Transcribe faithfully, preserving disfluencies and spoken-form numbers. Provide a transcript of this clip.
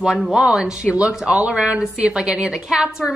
One wall, and she looked all around to see if like any of the cats were